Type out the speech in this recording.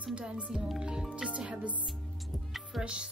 Sometimes, you know, just to have a fresh.